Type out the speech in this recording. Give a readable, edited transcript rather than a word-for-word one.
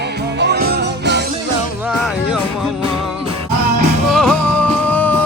Oh.